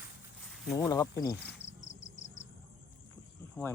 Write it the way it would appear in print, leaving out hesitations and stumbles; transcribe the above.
หนูเหรอครับที่นี่ ห้วย